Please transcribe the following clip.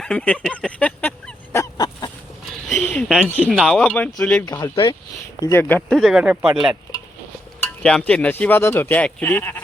यांची नावं पण चुलीत घालतोय. तिचे गठ्ठेचे गठ्ठे पडल्यात. ते आमचे नशिबातच होते ॲक्च्युली.